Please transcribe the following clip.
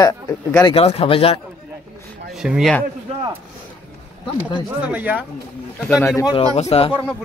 Gari glass khabaijak. Simiya. Naidi pura obosta.